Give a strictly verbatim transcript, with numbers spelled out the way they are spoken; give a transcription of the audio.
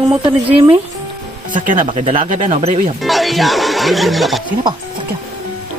Motor ni Jimmy. Sakya na ba kay dalaga ba no, balay uyab. Ay, mo na pa. Sino pa? Sakya.